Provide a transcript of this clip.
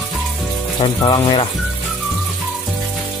Dan bawang merah.